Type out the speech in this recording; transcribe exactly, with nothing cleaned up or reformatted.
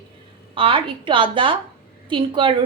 আর একটু আদা, তিন কোয়া।